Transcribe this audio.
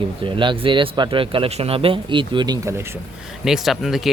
ভিতরে luxurious Patuar collection হবে, Eid wedding collection. Next আপনাদেরকে।